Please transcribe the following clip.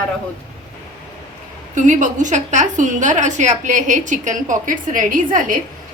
आहोत. तुम्ही बघू शकता, सुंदर असे आपले हे chicken pockets ready झाले.